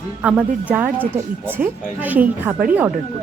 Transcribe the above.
আমাদের যার যেটা ইচ্ছে সেই খাবারই অর্ডার করি।